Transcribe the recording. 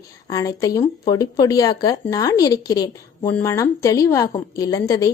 அனைத்தையும் பொடி பொடியாக்க நான் இருக்கிறேன். உன் மனம் தெளிவாகும். இழந்ததை.